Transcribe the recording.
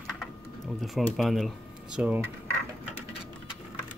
of the front panel. So.